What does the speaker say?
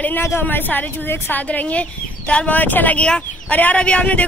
ना तो हमारे सारे चूजे एक साथ रहेंगे तो यार बहुत अच्छा लगेगा। और यार अभी आपने देखा।